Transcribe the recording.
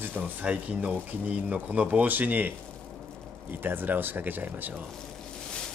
ジトの最近のお気に入りのこの帽子にいたずらを仕掛けちゃいましょう。